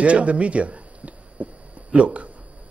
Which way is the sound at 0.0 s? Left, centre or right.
Right.